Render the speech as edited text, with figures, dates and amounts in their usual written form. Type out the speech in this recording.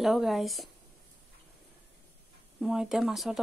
Hello' guys, মই এতিয়া মাছৰ।